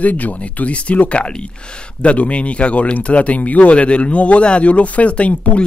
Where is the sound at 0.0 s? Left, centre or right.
Left.